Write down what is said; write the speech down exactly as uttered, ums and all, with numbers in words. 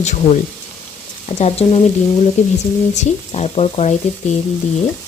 ঝোল। আর যার জন্য আমি ডিমগুলোকে ভেজে নিয়েছি। তারপর কড়াইতে তেল দিয়ে।